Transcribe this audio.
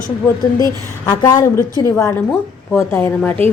పోతుంది, అకాల మృత్యు నివారణము పోతాయన్నమాట.